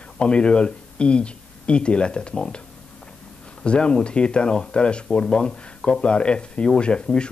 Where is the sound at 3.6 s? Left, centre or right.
Centre.